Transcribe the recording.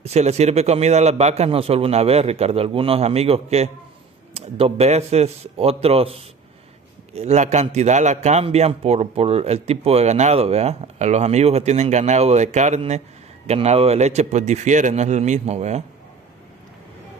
Se le sirve comida a las vacas no solo una vez, Ricardo. Algunos amigos que dos veces, otros la cantidad la cambian por el tipo de ganado, ¿verdad? A los amigos que tienen ganado de carne, ganado de leche, pues difiere, no es el mismo, ¿verdad?